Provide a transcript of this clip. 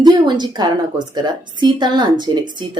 ಇದೇ ಒಂಜಿ ಕಾರಣಕ್ಕೋಸ್ಕರ ಸೀತಲ್ನ ಅಂಚೆನೆ ಸೀತ.